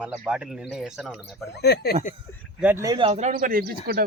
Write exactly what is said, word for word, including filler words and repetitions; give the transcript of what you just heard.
మళ్ళీ బాటిల్ నిండా చేస్తూనే ఉన్నాం ఎప్పటికప్పుడు. గట్లేదు, అవసరం కూడా తెప్పించుకుంటాం.